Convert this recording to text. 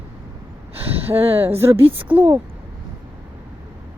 Зробіть скло.